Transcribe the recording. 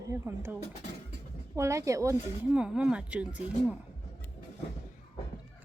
Thiab qhov ntau. Ua lab ces ua ntxiv mos, maj mam tswm ntxiv mos.